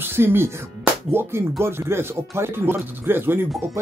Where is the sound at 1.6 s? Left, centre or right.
Right.